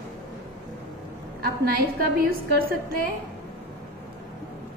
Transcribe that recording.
आप नाइफ का भी यूज़ कर सकते हैं।